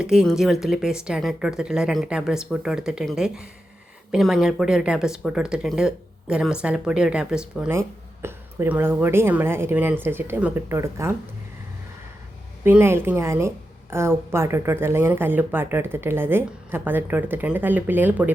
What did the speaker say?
ഇഞ്ചി വെളുത്തുള്ളി പേസ്റ്റാണ് ഇട്ട് കൊടുത്തിട്ടുള്ളത്. 2 ടേബിൾ സ്പൂൺ ഇട്ട് കൊടുത്തിട്ടുണ്ട്. പിന്നെ മഞ്ഞൾപ്പൊടി 1 ടേബിൾ സ്പൂൺ ഇട്ട് കൊടുത്തിട്ടുണ്ട്. ഗരം മസാലപ്പൊടി 1 ടേബിൾ സ്പൂണ്, കുരുമുളക് പൊടി നമ്മളെ എരിവിനനുസരിച്ചിട്ട് നമുക്ക് ഇട്ട് കൊടുക്കാം. പിന്നെ അതിലേക്ക് ഞാൻ ഉപ്പാട്ടോ ഇട്ട് കൊടുത്തിട്ടുള്ളത്. ഞാൻ കല്ലുപ്പാട്ടോ എടുത്തിട്ടുള്ളത്. അപ്പോൾ അത് ഇട്ട് കൊടുത്തിട്ടുണ്ട്. കല്ലുപ്പില്ലെങ്കിൽ പൊടി.